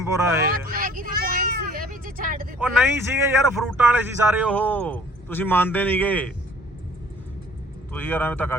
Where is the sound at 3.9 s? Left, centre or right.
Centre.